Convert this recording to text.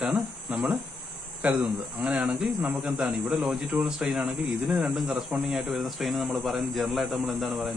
ആണ് നമ്മൾ കരുതുന്നത്. അങ്ങനെയാണെങ്കിൽ നമുക്ക് എന്താണ്, ഇവിടെ ലോഞ്ചിറ്റ്യൂഡിനൽ സ്ട്രെയിൻ ആണെങ്കിൽ ഇതിന് രണ്ടും കറസ്പോണ്ടിങ് ആയിട്ട് വരുന്ന സ്ട്രെയിൻ നമ്മൾ പറയുന്നത് ജനറൽ ആയിട്ട് നമ്മൾ എന്താണ് പറയുന്നത്?